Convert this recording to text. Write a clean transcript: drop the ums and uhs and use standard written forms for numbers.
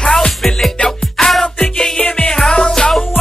House, Billy Dope. I don't think you hear me, ho. So.